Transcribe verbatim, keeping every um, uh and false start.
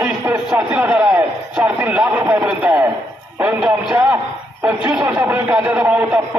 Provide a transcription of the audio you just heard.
ते साडेतीन हजार आहे, साडेतीन लाख रुपयापर्यंत आहे. परंतु आमच्या पंचवीस वर्षापूर्वी कांद्याचा भाव होता.